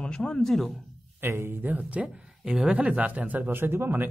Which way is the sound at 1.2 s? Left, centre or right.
Right.